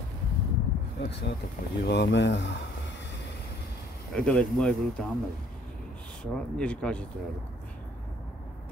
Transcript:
Tak se na to podíváme. Já to vezmu a budu tam. Co? Mně říkal, že to je.